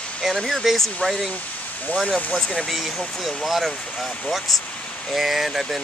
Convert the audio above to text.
And I'm here basically writing one of what's going to be hopefully a lot of books. And I've been